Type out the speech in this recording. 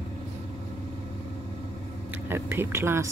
It pepped last